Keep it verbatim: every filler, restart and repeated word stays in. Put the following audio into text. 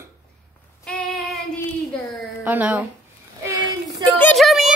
And either. Oh no. And so. The Charmander!